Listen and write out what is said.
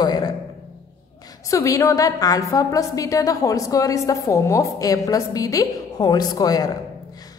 So we know that alpha plus beta the whole square is the form of a plus b the whole square.